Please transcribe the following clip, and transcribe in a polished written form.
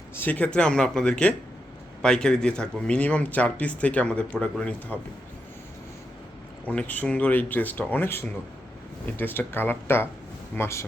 সেক্ষেত্রে আমরা আপনাদেরকে পাইকারি দিয়ে থাকবো। মিনিমাম 4 পিস থেকে আমাদের প্রোডাক্টগুলো নিতে হবে। অনেক সুন্দর এই ড্রেসটা, অনেক সুন্দর এই ড্রেসটার কালারটা, মাশাআল্লাহ।